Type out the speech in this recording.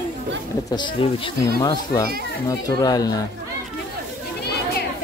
Это сливочное масло натуральное.